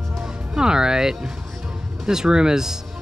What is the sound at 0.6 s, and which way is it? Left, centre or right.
Speech, centre.